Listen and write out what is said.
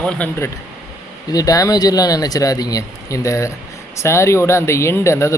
700. இது டேமேஜ் எல்லாம் நினச்சிடாதீங்க. இந்த சாரியோட அந்த எண்டு, அதாவது.